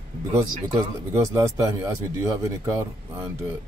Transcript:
Because last time he asked me, do you have any car? And